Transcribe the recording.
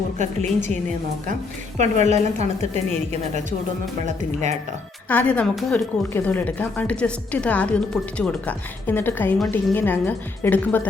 കൂർക്ക ക്ലീൻ ചെയ്യുന്നത് നോക്കാം. ഇപ്പോൾ വെള്ളമെല്ലാം തണുത്തിട്ട് തന്നെ ഇരിക്കുന്നത് കേട്ടോ, ചൂടൊന്നും വെള്ളത്തിനില്ല കേട്ടോ. ആദ്യം നമുക്ക് ഒരു കൂർക്ക ഇതുപോലെ എടുക്കാം. എന്നിട്ട് ജസ്റ്റ് ഇത് ആദ്യം ഒന്ന് പൊട്ടിച്ച് കൊടുക്കുക. എന്നിട്ട് കൈ കൊണ്ട് ഇങ്ങനെ അങ്ങ് എടുക്കുമ്പോൾ